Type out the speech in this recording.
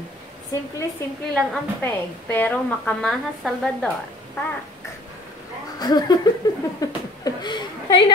Simple-simple lang ang peg, pero makamaha Salvador. Pak! Ay.